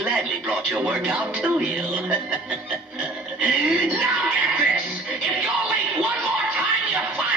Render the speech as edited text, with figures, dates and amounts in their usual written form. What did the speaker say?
Gladly brought your work out to you. Now get this! If you're late one more time, you're fired!